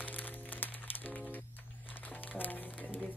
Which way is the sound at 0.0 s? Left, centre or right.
Left.